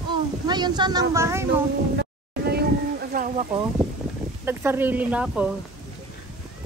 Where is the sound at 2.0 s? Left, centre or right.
Right.